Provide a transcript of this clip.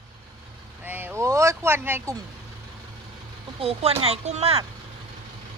นี่โอ้ยควรไงกลุ่ม คุณปู่ควรไงกุ้มมาก